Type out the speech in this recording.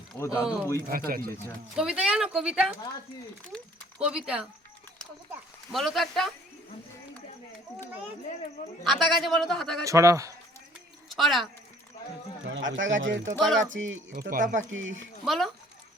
ও দাদু বই খাতা দিয়েছে। কবিতা জানো? কবিতা, কবিতা বলো তো একটা। আতা গাছে বলো তো, আতা গাছে। ছড়া। ছড়া। আতা গাছে তোতা গাছি তোতা পাখি। বলো।